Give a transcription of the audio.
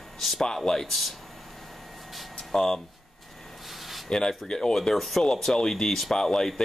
spotlights. And I forget, oh, they're Philips LED spotlight.